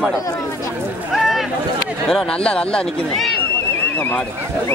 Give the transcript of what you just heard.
நல்லா நல்லா நிற்கிது மாடு.